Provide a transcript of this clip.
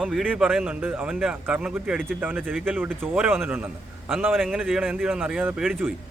അവൻ വീഡിയോ പറയുന്നുണ്ട് അവന്റെ കർണക്കുറ്റി അടിച്ചിട്ട് അവന്റെ ചെവിക്കല്ല് വിട്ട് ചോര വന്നിട്ടുണ്ടെന്ന്. അന്ന് അവൻ എങ്ങനെ ചെയ്യണം എന്ത് ചെയ്യണമെന്ന് അറിയാതെ പേടിച്ചു പോയി.